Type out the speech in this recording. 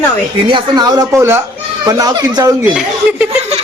तिने असं नाव लपवलं, पण नाव किंचाळून गेली.